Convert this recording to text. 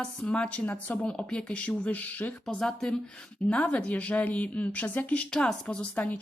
Macie nad sobą opiekę sił wyższych. Poza tym, nawet jeżeli przez jakiś czas pozostaniecie